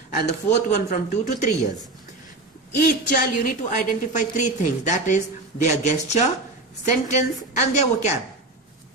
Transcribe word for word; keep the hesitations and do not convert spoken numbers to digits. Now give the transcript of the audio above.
And the fourth one from two to three years. Each child you need to identify three things, that is their gesture, sentence and their vocab.